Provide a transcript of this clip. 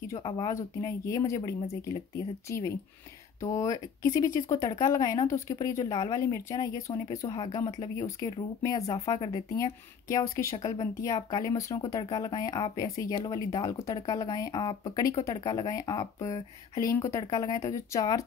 की जो आवाज़ होती है ना, ये मुझे बड़ी मज़े की लगती है सच्ची वही। तो किसी भी चीज़ को तड़का लगाए ना तो उसके ऊपर ये जो लाल वाली मिर्चें ना, ये सोने पे सुहागा, मतलब ये उसके रूप में इजाफा कर देती हैं, क्या उसकी शक्ल बनती है। आप काले मसरों को तड़का लगाएं, आप ऐसे येलो वाली दाल को तड़का लगाएं, आप कड़ी को तड़का लगाएं, आप हलीम को तड़का लगाएं, तो जो चार।